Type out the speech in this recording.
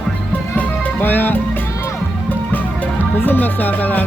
Bayağı uzun mesafeler.